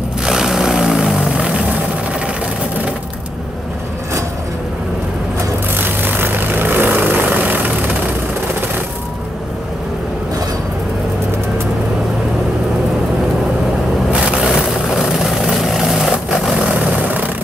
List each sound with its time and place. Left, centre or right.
0.2 s vehicle: centre
1.3 s vehicle: right
5.8 s vehicle: right
14.2 s vehicle: centre
14.5 s vehicle: centre
16.6 s vehicle: right